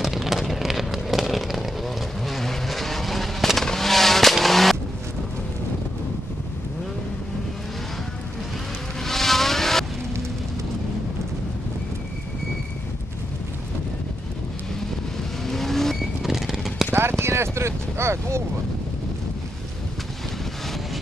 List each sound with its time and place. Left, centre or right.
0.0 s vehicle: centre
9.0 s vehicle: centre
15.4 s vehicle: centre
17.2 s speech: right